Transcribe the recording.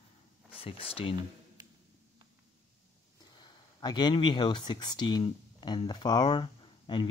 16. Again we have 16 in the power and